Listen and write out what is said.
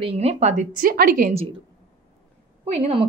ഇങ്ങനെ പതിച്ച് അടിക്കുകയും ചെയ്തു. അപ്പോൾ ഇനി നമുക്ക്